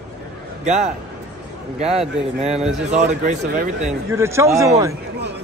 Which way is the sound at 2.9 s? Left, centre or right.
Right.